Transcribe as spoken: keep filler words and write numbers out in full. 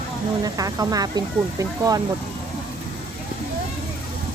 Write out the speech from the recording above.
นู่นนะคะ เขามาเป็นกลุ่มเป็นก้อนหมด